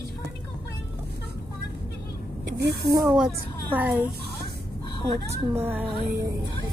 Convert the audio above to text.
If you know what's my